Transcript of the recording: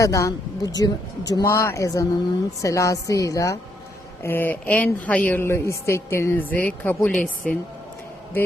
Yaradan bu cuma ezanının selasıyla en hayırlı isteklerinizi kabul etsin ve